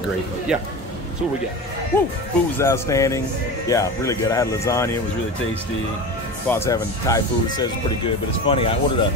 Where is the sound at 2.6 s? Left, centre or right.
Centre.